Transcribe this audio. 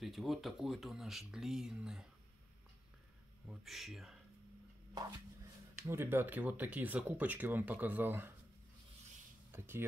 Смотрите, вот такой вот он аж длинный. Вообще. Ну, ребятки, вот такие закупочки вам показал. Такие.